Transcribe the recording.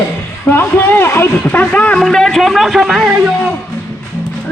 2K ไอ้ตังก้ามึงเดินชมนกชมไม้อะไรอยู่